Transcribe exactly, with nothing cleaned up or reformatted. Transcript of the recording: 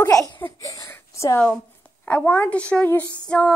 Okay, so I wanted to show you some.